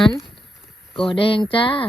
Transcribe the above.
กอแดงจ้า